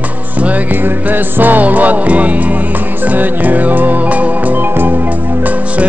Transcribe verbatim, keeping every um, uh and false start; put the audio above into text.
Seguirte solo a ti, Señor.